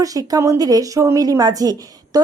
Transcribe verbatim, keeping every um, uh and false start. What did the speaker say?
শিক্ষা মন্দিরের সৌমিলি মাঝি।